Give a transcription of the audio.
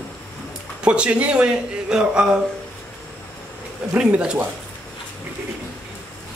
Pochi yenyewe, bring me that one.